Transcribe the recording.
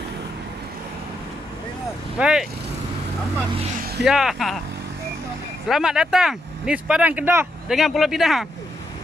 Baik. Ya. Selamat datang. Ni sepadan Kedah dengan Pulau Pinang.